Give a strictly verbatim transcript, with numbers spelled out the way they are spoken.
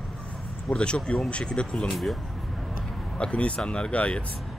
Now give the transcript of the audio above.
Burada çok yoğun bir şekilde kullanılıyor. Bakın, insanlar gayet.